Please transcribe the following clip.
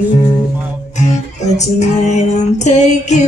But tonight I'm taking.